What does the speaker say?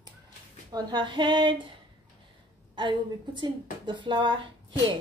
On her head, I will be putting the flower here.